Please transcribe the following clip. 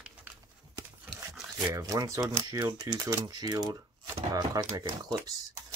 So we have one Sword and Shield, two Sword and Shield, Cosmic Eclipse.